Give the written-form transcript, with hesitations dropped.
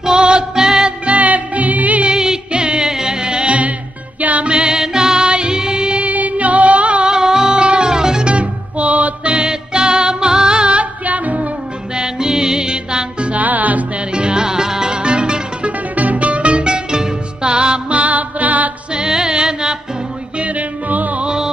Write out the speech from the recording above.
Ποτέ δεν βγήκε για μένα ήλιος, ποτέ τα μάτια μου δεν είδαν ξαστεριά. Στα μαύρα ξένα που γυρνώ.